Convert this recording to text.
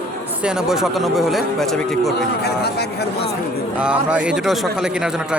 96-97 হলে বেচা বিক্রি করবে। আর আমরা এই দুটো সকালে কেনার জন্য ট্রাই।